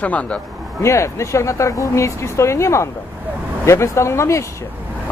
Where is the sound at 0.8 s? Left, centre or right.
Left.